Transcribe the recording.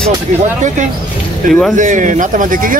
Igual que este. Igual. Es de nata mantequilla.